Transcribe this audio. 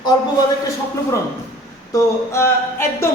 অল্প বাজেটে স্বপ্ন পূরণ। তো একদম।